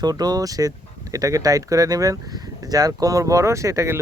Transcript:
ছোট সে এটাকে টাইট করে নেবেন, যার কোমর বড় সেটাকে।